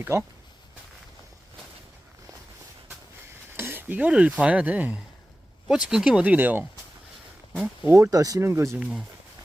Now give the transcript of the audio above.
이거를 봐야 돼. 꽃이 끊기면 어떻게 돼요? 어? 5월달 쉬는 거지 뭐.